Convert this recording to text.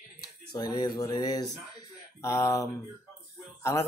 So it is what it is. I'm not.